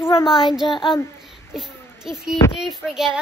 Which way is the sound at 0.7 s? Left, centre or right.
Left.